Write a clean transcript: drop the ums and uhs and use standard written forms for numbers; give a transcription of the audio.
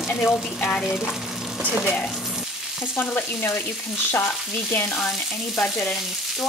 And they will be added to this. I just want to let you know that you can shop vegan on any budget at any store.